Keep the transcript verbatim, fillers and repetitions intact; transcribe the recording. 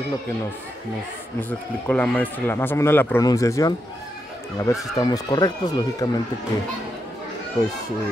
Es lo que nos, nos, nos explicó la maestra, la, más o menos la pronunciación. A ver si estamos correctos. Lógicamente que pues... Eh,